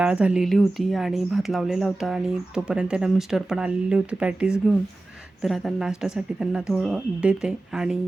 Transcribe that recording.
डाळ झालेली होती आणि भात लावलेला होता आणि तोपर्यंत त्यांना मिस्टर पण आलेले होते पॅटीस घेऊन. तर आता नाश्त्यासाठी त्यांना थोडं देते आणि.